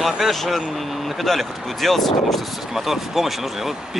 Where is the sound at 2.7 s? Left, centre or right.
Centre.